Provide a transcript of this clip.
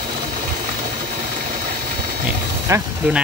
นี่อ่ะดูนะ